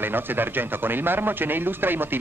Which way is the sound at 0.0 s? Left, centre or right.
Right.